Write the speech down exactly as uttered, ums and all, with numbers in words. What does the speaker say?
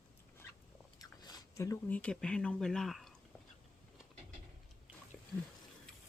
แต่ลูกนี้เก็บไปให้น้องเบลล่า